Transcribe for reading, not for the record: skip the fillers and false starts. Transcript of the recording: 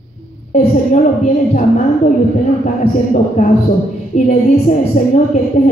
El Señor los viene llamando y ustedes no están haciendo caso. Y le dice el Señor que este es